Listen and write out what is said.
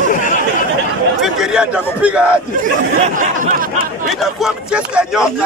Fikiria nitakupiga aje. Itakuwa mchezo ya nyoka.